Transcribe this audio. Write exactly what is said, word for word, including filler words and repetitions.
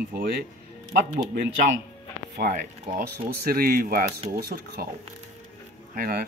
Phối bắt buộc bên trong phải có số series và số xuất khẩu, hay nói.